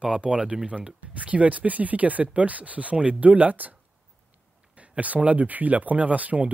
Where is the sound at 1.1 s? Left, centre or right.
Right.